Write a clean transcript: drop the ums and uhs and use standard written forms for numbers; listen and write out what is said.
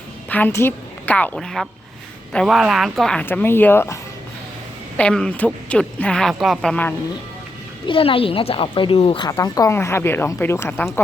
พันทิพย์เก่านะครับ แต่ว่าร้านก็อาจจะไม่เยอะ เต็มทุกจุดนะคะก็ประมาณนี้ พี่ทนายหญิงน่าจะออกไปดูขาตั้งกล้องนะคะเดี๋ยวลองไปดูขาตั้งกล้อง